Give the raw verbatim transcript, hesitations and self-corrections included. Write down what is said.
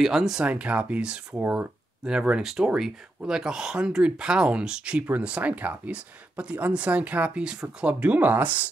The unsigned copies for The Neverending Story were like a hundred pounds cheaper than the signed copies, but the unsigned copies for Club Dumas